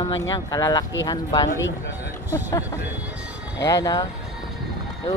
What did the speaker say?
Naman yan, kalalakihan banding. Ayan o.